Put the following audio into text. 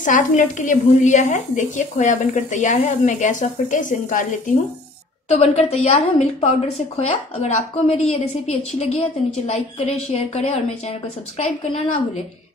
7 minute के लिए भून लिया है। देखिए खोया बनकर तैयार है। अब मैं गैस ऑफ करके इसे निकाल लेती हूँ। तो बनकर तैयार है मिल्क पाउडर से खोया। अगर आपको मेरी ये रेसिपी अच्छी लगी है तो नीचे लाइक करें, शेयर करें और मेरे चैनल को सब्सक्राइब करना ना भूलें।